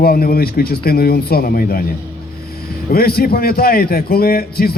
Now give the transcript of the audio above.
Невеличкою частиною УНСО на Майдані. Ви всі пам'ятаєте, коли ці